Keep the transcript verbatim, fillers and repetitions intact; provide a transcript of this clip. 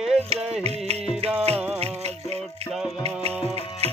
ज़हीरा जोटगा।